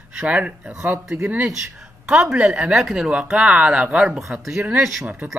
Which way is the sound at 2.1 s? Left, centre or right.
Centre.